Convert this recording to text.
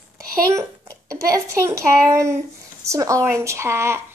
Pink, a bit of pink hair and some orange hair.